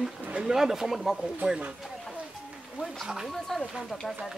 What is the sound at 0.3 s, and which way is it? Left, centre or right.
Speech, centre.